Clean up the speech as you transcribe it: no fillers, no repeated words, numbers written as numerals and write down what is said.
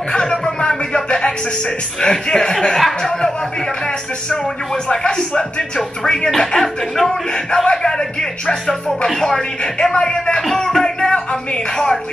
Kinda remind me of The Exorcist. Yeah, y'all know I'll be a master soon. You was like, I slept until 3 in the afternoon. Now I gotta get dressed up for a party. Am I in that mood right now? I mean, hardly.